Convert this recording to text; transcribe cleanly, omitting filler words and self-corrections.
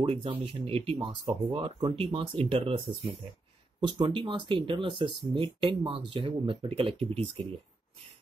Board examination 80 marks का होगा और 20 marks internal assessment है। उस 20 मार्क्स के इंटरनल असेसमेंट में 10 मार्क्स जो है वो मैथमेटिकल एक्टिविटीज़ के लिए है।